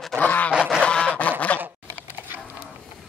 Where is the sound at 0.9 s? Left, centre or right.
Left.